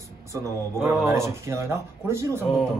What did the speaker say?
その僕らのナレーション聞きながら、あ、これ二郎さんだったんだ。